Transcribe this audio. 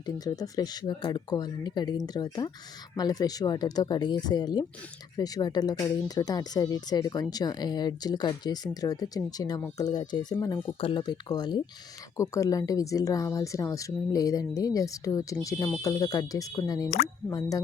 పెట్టిన తర్వాత ఫ్రెష్గా కడుక్కోవాలండి. కడిగిన తర్వాత మళ్ళీ ఫ్రెష్ వాటర్తో కడిగేసేయాలి. ఫ్రెష్ వాటర్లో కడిగిన తర్వాత అటు సైడ్ ఇటు సైడ్ కొంచెం ఎడ్జ్లు కట్ చేసిన తర్వాత చిన్న చిన్న ముక్కలుగా చేసి మనం కుక్కర్లో పెట్టుకోవాలి. కుక్కర్లో అంటే విజిల్ రావాల్సిన అవసరం ఏం లేదండి. జస్ట్ చిన్న చిన్న ముక్కలుగా కట్ చేసుకున్నా నేను మందంగా.